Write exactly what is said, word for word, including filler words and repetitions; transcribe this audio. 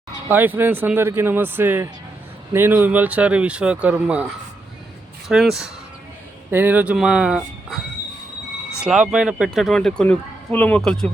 Hi friends, అందరికీ నమస్తే. నేను విమల్చారి విశ్వకర్మ. ఫ్రెండ్స్, నేను ఈరోజు మా స్లాబ్ పైన పెట్టినటువంటి కొన్ని పూల మొక్కలు చూపి.